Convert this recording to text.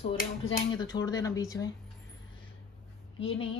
सो रहे हैं, उठ जाएंगे तो छोड़ देना बीच में। ये नहीं।